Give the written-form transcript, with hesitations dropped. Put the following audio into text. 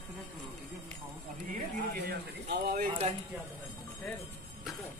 धीरे धीरे ले जाते। आओ, आओ, एक।